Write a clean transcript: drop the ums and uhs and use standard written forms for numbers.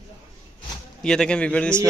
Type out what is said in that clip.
ये देखें व्यूअर्स, इसमें।